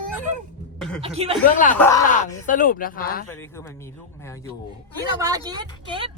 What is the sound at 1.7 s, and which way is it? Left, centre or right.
Speech, centre.